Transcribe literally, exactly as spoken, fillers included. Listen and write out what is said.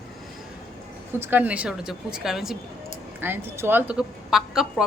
ফুচকার নেশা উঠেছে, ফুচকা। আমি বলছি আমি বলছি চল তোকে পাক্কা।